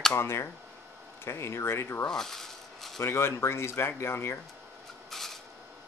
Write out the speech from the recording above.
On there, okay, and you're ready to rock. I'm going to go ahead and bring these back down here.